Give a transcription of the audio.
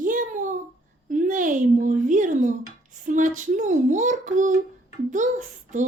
Неймовірну смачну моркву до столу.